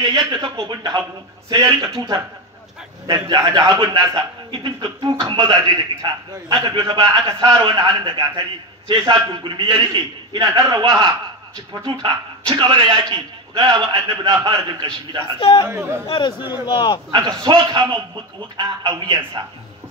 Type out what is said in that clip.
Yadda takobin da hagu, sai ya riƙa tutar da hagun nasa, idan ka tukan mazaje da ita. Aka biyo ta baya, aka sara wani hannun da gatari, sai sa dungulmi ya riƙe, ina ɗan Rawaha, ci tuta, ci gaba da yaƙi, gaya wa Annabi na fara jin ƙarshen gidan aljanna. Ya Rasulullah. Aka soka man wuƙa a wuyansa.